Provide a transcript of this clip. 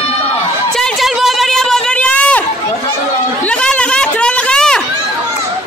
चल चल, बहुत बढ़िया बहुत बढ़िया, लगा लगा थ्रो लगा।